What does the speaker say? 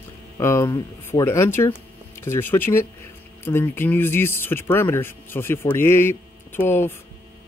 4 to enter, because you're switching it. And then you can use these to switch parameters. So see 48, 12.